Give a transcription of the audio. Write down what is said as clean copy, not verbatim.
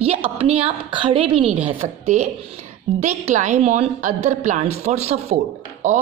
ये अपने आप खड़े भी नहीं रह सकते। They climb on other plants for support.